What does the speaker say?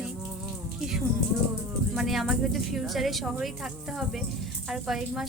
কি সুন্দর, মানে আমাকে হয়তো ফিউচারে শহরেই থাকতে হবে আর কয়েক মাস।